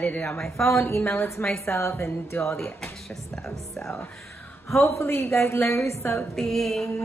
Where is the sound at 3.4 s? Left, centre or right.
Centre.